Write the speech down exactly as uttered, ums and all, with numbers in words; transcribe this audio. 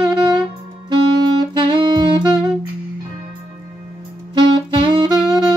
(no speech)